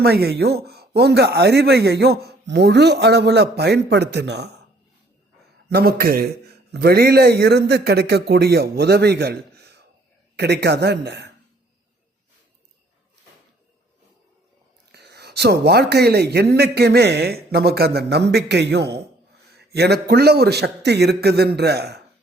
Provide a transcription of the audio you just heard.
திறமையையும் உங்க அறிவையையும் முழு அளவில் பயன்படுத்தினா நமக்கு வெளியில இருந்து கிடைக்கக்கூடிய உதவிகள் கிடைக்காதா என்ன? ஸோ வாழ்க்கையில் என்னைக்குமே நமக்கு அந்த நம்பிக்கையும் எனக்குள்ள ஒரு சக்தி இருக்குதுன்ற.